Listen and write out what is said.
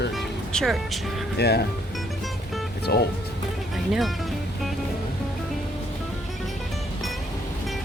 Church. Yeah. It's old. I know.